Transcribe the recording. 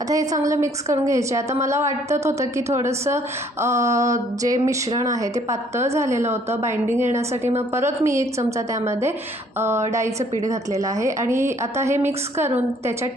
आता हे चांगलं मिक्स करून घ्यायचे. आता मला वाटत होतं की थोडंसं जे मिश्रण आहे ते पातळ झालेलं होतं, बाइंडिंग येण्यासाठी मग परत मी एक चमचा त्यामध्ये डाळीचं पीठ घातलेलं आहे. आणि आता हे मिक्स करून त्याच्यात.